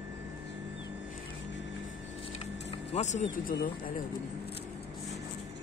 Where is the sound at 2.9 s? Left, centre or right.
Left.